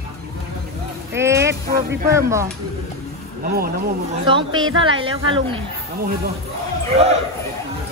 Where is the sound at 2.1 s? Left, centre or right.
Centre.